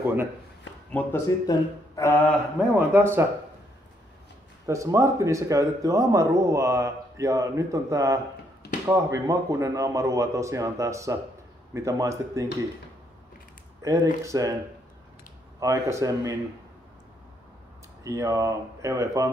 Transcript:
Mutta sitten meillä on tässä Martinissa käytetty Amarulaa ja nyt on tää kahvimakuinen Amarula tosiaan tässä, mitä maistettiinkin erikseen aikaisemmin. Ja Elefant.